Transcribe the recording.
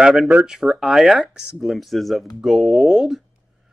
Gravenberch for Ajax, Glimpses of Gold.